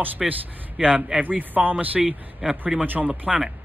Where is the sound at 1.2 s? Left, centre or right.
Right.